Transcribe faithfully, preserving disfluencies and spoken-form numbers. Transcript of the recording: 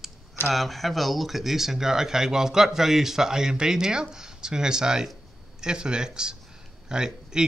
Um, have a look at this and go, okay, well, I've got values for A and B now. So I'm going to say f of x, okay,